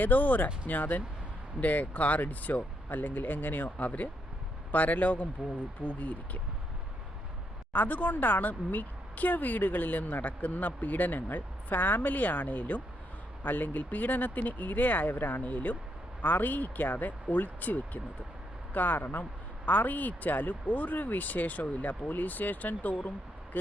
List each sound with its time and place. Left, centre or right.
0.0 s speech: left
7.7 s speech: left
15.4 s speech: left